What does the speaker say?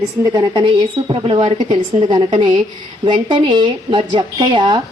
తెలిసింది కనుకనే, యేసు ప్రభుల వారికి తెలిసింది కనుకనే వెంటనే మరి జక్కయ్య